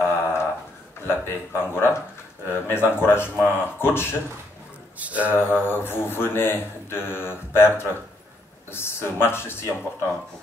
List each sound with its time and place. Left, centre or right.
0.0 s a sound: left
1.0 s speech: left
4.9 s speech: right
5.3 s speech: left